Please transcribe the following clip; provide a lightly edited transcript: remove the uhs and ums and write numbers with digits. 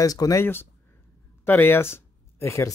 Con ellos, tareas, ejercicios.